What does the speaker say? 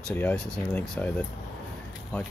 Coccidiosis and everything, so that I